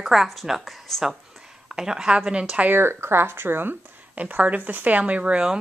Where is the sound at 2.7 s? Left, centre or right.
Right.